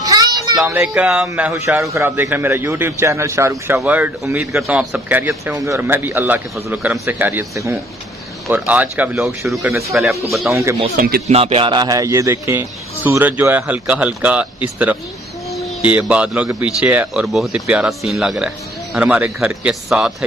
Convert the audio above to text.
अस्सलाम वालेकुम, मैं हूं शाहरुख और आप देख रहे हैं मेरा YouTube channel Shahrukh Shah world. उम्मीद करता हूं आप सब खैरियत से होंगे और मैं भी अल्लाह के फजल करम से खैरियत से हूं। और आज का व्लॉग शुरू करने से पहले आपको बताऊं कि मौसम कितना प्यारा है। ये देखें, सूरज जो है हल्का हल्का इस तरफ ये बादलों के पीछे है और बहुत ही प्यारा सीन लग रहा है और हमारे घर के साथ है।